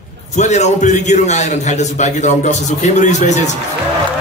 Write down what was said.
Vor der Ampelregierung auch ihren Teil dazu beigetragen, dass es so gekommen ist, wie es jetzt ist.